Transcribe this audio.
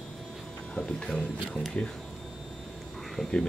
Hard to tell, is it concave? Concave.